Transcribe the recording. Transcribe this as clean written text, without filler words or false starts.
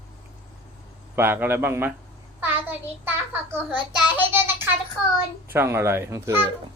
ฝากอะไรบ้างไหม ฝากกดติดตามฝากกดหัวใจให้ด้วยนะคะทุกคน ช่องอะไรของเธอ